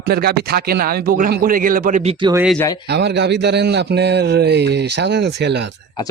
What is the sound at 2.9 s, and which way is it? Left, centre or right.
A man's voice, right.